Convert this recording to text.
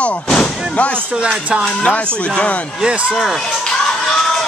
Nice that time. Nicely done. Yes, sir.